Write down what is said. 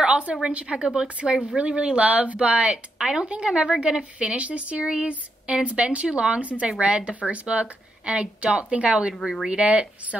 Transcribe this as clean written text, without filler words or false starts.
There are also Rin Chupeco books who I really, really love, but I don't think I'm ever gonna finish this series, and it's been too long since I read the first book, and I don't think I would reread it, so